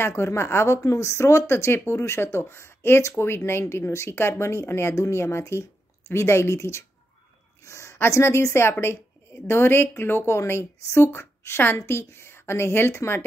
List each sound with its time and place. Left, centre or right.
0.0 s a woman's voice: left